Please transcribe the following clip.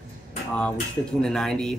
We're sticking to 90.